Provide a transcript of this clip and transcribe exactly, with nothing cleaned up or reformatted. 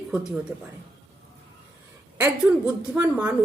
ক্ষতি হতে পারে। একজন বুদ্ধিমান মানুষ।